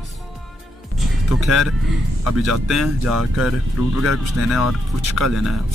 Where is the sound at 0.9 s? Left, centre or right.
Centre.